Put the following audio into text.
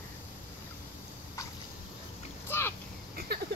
Jack.